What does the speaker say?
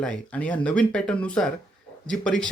आहे आणि या नवीन पॅटर्ननुसार जी परीक्षा.